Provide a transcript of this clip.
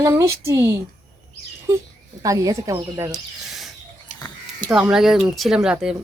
না মিষ্টি তাকিয়ে গেছে কেমন করে দেখো। তো আমরা ছিলাম রাতে।